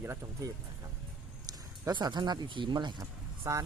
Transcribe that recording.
รัชธงเทพนะครับ แล้วศาลท่านนัดอีกทีเมื่อไหร่ครับ ศาล